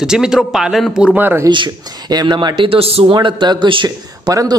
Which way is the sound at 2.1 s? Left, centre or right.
Right.